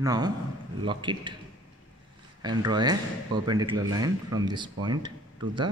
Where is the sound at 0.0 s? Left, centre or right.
Centre.